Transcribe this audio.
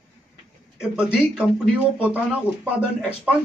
એ બધી કંપનીઓ પોતાના ઉત્પાદન એક્સપાન્શન.